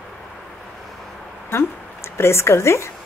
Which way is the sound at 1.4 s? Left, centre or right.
Left.